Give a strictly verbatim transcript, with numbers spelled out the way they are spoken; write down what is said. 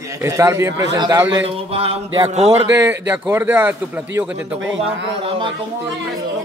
Estar bien presentable, de acorde, de acorde a tu platillo que te tocó.